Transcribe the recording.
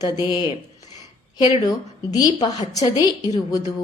2. ದೀಪ ಹಚ್ಚದೇ ಇರುವುದು.